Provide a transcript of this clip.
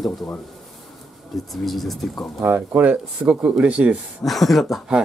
たことがある。 Let's Be Jesus ステッカーが。はい、これすごく嬉しいです。よかった。はい。